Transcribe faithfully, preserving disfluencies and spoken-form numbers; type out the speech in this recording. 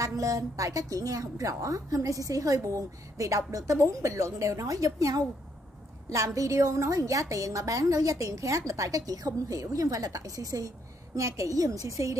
Tăng lên, tại các chị nghe không rõ. Hôm nay xê xê hơi buồn vì đọc được tới bốn bình luận đều nói giống nhau. Làm video nói giá tiền mà bán nói giá tiền khác là tại các chị không hiểu chứ không phải là tại xê xê. Nghe kỹ giùm xê xê đi.